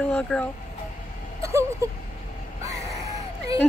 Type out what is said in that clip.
Little girl.